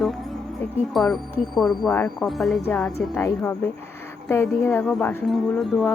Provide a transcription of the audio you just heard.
কী করবো আর, কপালে যা আছে তাই হবে। তো এদিকে দেখো বাসনগুলো ধোয়া।